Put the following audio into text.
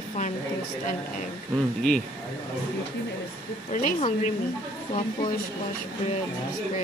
Farm toast and egg. Sige. We're not hungry me. Waffle, squash bread, spread.